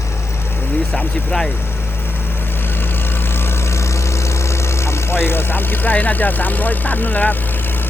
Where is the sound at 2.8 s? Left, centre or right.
Left.